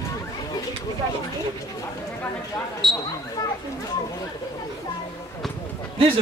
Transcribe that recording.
Ближе.